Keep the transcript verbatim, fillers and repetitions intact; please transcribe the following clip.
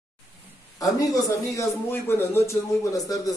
Amigos, amigas, muy buenas noches, muy buenas tardes.